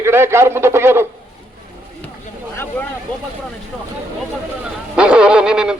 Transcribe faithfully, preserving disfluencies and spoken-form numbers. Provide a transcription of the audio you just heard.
ಈ ಕಡೆ ಕಾರ್ ಮುಂದೆ ತೆಗೆಯೋದು. ನಿಲ್ಸು, ಇಲ್ಲ ನೀನೇ.